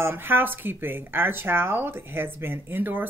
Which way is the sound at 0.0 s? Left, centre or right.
Right.